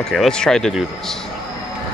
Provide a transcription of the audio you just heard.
Okay, let's try to do this.